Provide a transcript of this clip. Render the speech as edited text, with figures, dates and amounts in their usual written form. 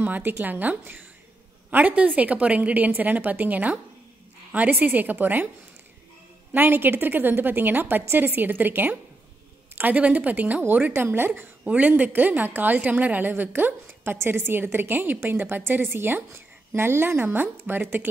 மாற்றிக்கலாங்க. அடுத்தது சேர்க்க போகிற இன்க்ரீடியன்ட்ஸ் என்னென்னு பார்த்தீங்கன்னா அரிசி சேர்க்க போகிறேன். நான் இன்றைக்கி எடுத்திருக்கிறது வந்து பார்த்திங்கன்னா பச்சரிசி எடுத்திருக்கேன். அது வந்து பார்த்திங்கன்னா ஒரு டம்ளர் உளுந்துக்கு நான் கால் டம்ளர் அளவுக்கு பச்சரிசி எடுத்திருக்கேன். இப்போ இந்த பச்சரிசியை நல்லா நம்ம வறுத்துக்கலாம்.